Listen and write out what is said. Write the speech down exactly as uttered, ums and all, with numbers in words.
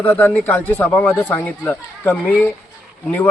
दादांनी कालची सभामध्ये सांगितलं का मी निवड.